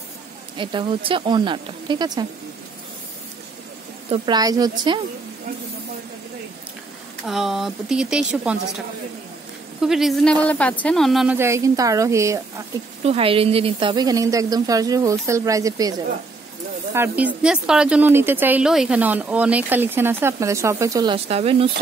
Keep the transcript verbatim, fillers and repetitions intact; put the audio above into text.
এটা হচ্ছে ওড়নাটা, ঠিক আছে। তো প্রাইস হচ্ছে তেইশশো পঞ্চাশ টাকা, খুবই রিজনেবল পাচ্ছেন। অন্যান্য জায়গায় কিন্তু আরো একটু হাই রেঞ্জে নিতে হবে, এখানে কিন্তু একদম সরাসরি হোলসেল প্রাইসে পেয়ে যাবে। আর বিজনেস করার জন্য নিতে চাইলেও এখানে অনেক কালেকশন আছে, আপনাদের শপে চলে আসতে হবে। নুসরাত।